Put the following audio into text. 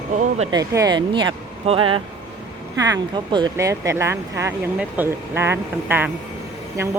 โอ้บัดใดแท้เงียบ เพราะว่า ห้างเขาเปิดแล้วแต่ร้านค้ายังไม่เปิดร้านต่างๆ ยังบ่